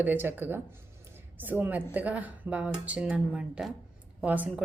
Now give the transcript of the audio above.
చక్కగా. సో మెత్తగా బాగా వచ్చిందనమాట. వాసన.